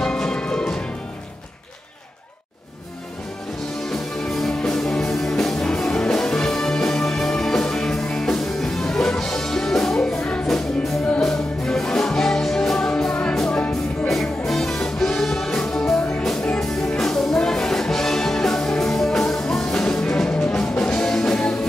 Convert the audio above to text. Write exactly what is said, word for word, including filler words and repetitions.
You go down to the river. I bet you want lots of people. You don't have to worry if you got the money. You got the river.